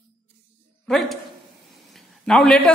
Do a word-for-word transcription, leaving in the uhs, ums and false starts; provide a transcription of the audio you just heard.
Right. Now let us